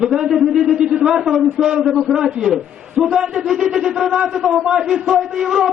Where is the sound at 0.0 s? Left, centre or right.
Centre.